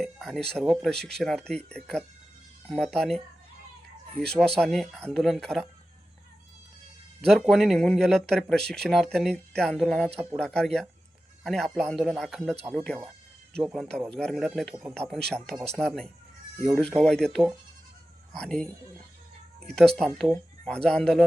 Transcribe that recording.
आणि सर्व प्रशिक्षणार्थी एकमताने, विश्वासाने आंदोलन करा. जर कोणी निघून गेलं तर प्रशिक्षणार्थ्यांनी त्या आंदोलनाचा पुढाकार घ्या आणि आपलं आंदोलन अखंड चालू ठेवा. जोपर्यंत रोजगार मिळत नाही तोपर्यंत आपण शांत बसणार नाही, एवढीच गवाही देतो आणि इथंच थांबतो. माझं आंदोलन.